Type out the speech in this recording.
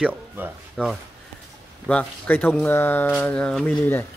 Triệu. Vâng. Rồi. Và cây thông mini này.